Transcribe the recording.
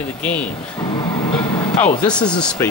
The game. Oh, this is a space.